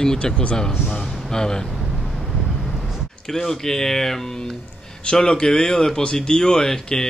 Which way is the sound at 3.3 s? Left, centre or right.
Centre.